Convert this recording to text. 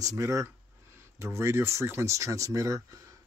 Transmitter, the radio frequency transmitter.